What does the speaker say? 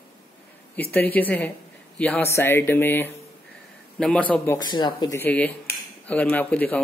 इस तरीके से है। यहाँ साइड में numbers of boxes आपको दिखेंगे। अगर मैं आपको दिखाऊं।